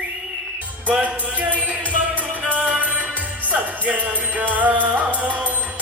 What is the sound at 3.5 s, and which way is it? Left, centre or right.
Music, right.